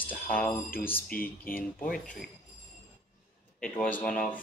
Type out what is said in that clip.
How to Speak in Poetry. It was one of